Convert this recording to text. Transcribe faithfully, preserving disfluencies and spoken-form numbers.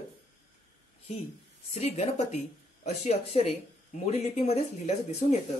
ही श्री गणपती अशी अक्षरे मोडी लिपीमध्येच लिहिल्याचं दिसून येतं.